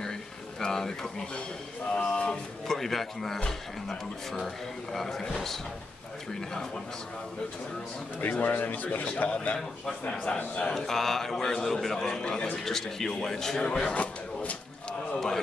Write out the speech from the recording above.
They put me back in the boot for I think it was 3.5 weeks. Are you wearing any special pad now? I wear a little bit of just a heel wedge, but.